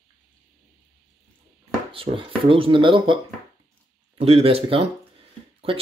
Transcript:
Sort of frozen in the middle, but we'll do the best we can. Quick